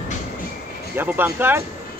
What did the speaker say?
You have a bank card?